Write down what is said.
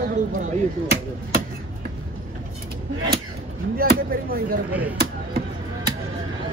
இந்தியாவுக்கே பெருமை வாங்கி தர போறேன்.